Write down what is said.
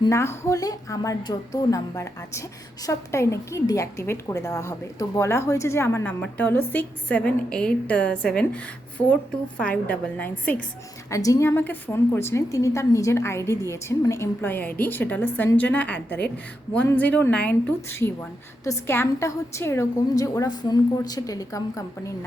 না হলে আমার যত নাম্বার আছে সবটাই নাকি ডিঅ্যাক্টিভেট করে দেওয়া হবে। তো বলা হয়েছে যে আমার নাম্বারটা হলো 6787425996। আর যিনি আমাকে ফোন করেছিলেন তিনি তার নিজের আইডি দিয়েছেন, মানে এমপ্লয়ি আইডি, সেটা হলো sanjana@109231। তো স্ক্যামটা হচ্ছে এরকম যে ওরা ফোন করছে টেলিকম কোম্পানির।